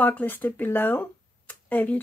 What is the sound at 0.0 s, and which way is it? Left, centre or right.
Speech, left.